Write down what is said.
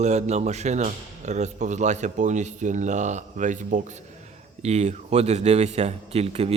Коли одна машина розповзлася повністю на весь бокс. І ходиш, дивишся тільки.